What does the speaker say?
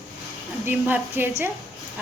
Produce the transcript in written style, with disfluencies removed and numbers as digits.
ডিম ভাত খেয়েছে।